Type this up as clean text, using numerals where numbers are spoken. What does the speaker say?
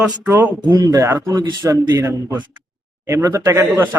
কষ্ট ঘুম দেয়, আর কোনো কিছু আমি দিই না কোনো কষ্ট। এমনি তো টাকা টুকা।